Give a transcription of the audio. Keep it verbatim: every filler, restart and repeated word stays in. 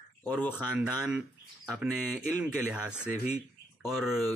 और वो ख़ानदान अपने इल्म के लिहाज से भी और।